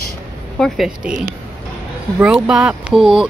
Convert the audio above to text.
$4.50. Robot pool